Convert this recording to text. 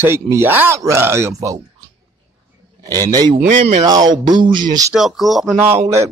Take me out right here, folks. And they women all bougie and stuck up and all that.